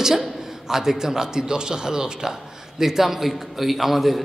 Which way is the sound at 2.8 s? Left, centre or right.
Centre.